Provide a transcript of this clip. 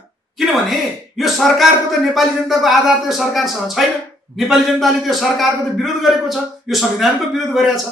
किनभने यो सरकारको त नेपाली जनताको आधार त यो सरकारसँग छैन। नेपाली जनताले त्यो सरकारको त विरोध गरेको छ, यो संविधानको विरोध गरेको छ।